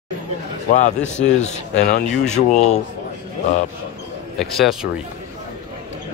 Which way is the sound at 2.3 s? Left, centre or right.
Left.